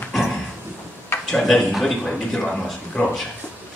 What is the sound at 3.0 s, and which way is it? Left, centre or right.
Speech, left.